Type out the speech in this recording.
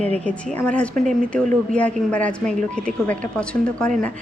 রেখেছি। আমার হাজব্যান্ড এমনিতেও লোবিয়া কিংবা রাজমা এগুলো খেতে খুব একটা পছন্দ করে না।